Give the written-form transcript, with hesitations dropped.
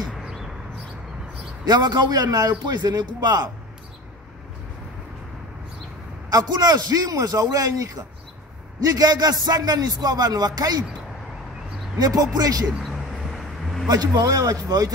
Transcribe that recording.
Yavakauya nayo, poison yekubava. Hakuna zvimwe zvauraya nyika. Nyika yakasanganiswa vanhu vakaipa nepopulation, vachibva vauya, vachibva vaita.